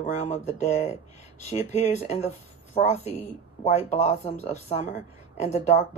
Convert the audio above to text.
Realm of the dead. She appears in the frothy white blossoms of summer and the dark